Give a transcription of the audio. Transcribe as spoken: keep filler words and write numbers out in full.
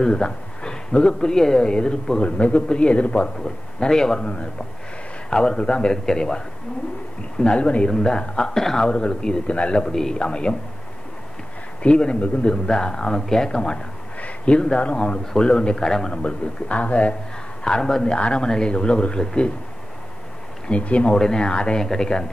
இதுதான் மிகப்பெரிய எதிர்ப்புகள், மிகப்பெரிய எதிர்பார்ப்புகள் நிறைய வரணும்னு நினைப்பான். அவர்கள் தான் விரக்தி அடைவார்கள். நல்வனை இருந்தால் அவர்களுக்கு இதுக்கு நல்லபடி அமையும். தீவினை மிகுந்திருந்தால் அவன் கேட்க மாட்டான். இருந்தாலும் அவனுக்கு சொல்ல வேண்டிய கடமை நம்மளுக்கு இருக்குது. ஆக ஆரம்ப ஆரம்ப நிலையில் உள்ளவர்களுக்கு நிச்சயமாக உடனே ஆதாயம் கிடைக்காது.